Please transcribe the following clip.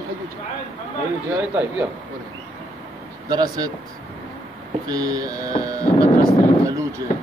هيو جاي. طيب يلا. درست في مدرسة الفلوجة.